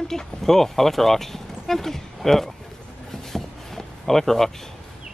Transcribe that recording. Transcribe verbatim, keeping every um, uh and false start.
Empty. Cool. I like rocks. Empty. Yeah. I like rocks.